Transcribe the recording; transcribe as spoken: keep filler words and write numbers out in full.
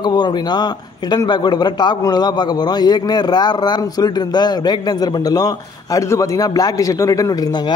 பார்க்க போகிறோம் அப்படின்னா ரிட்டன் பேக் விட போகிற டாப் தான் பார்க்க போகிறோம். ஏற்கனவே ரேர் ரேர்னு சொல்லிட்டு இருந்த பிரேக் டான்சர் பண்டலும் அடுத்து பார்த்தீங்கன்னா பிளாக் டிஷர்ட்டும் ரிட்டன் விட்டுருந்தாங்க.